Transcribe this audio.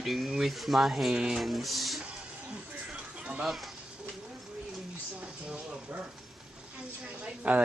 With my hands. I'm up. I